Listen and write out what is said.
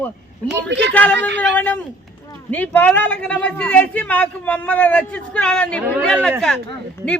మురికి కాలం మీద నీ పాదాలకు నమస్తే చేసి మాకు మమ్మల్ని రక్షించుకున్నాను నీ బిడ్డలక్క నీ.